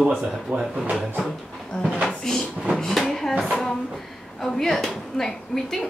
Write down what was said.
What happened to the hamster? She has a weird, like, we think.